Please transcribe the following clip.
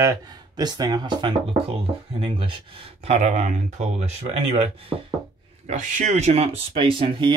This thing, I have to find what they're called in English, Paravan in Polish. But anyway, got a huge amount of space in here.